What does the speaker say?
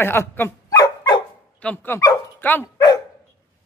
Come. Come, come, come.